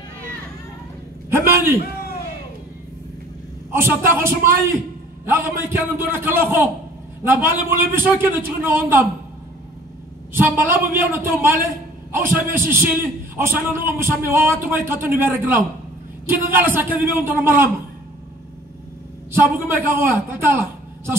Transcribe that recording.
Emeni. Au sa takoso mai, yaco mai kea na 1 na kaloko. Na vale meu lai veisau kina tiko na Odamu. Sa balavu vei au na taubale, au sa via sisili, au sa nanuma meu sa mai wawa tu ga i Katonivere ground. Kidacala sa kacivi au dua na marama. Sa vuki mai kaya o koya, talatala, sa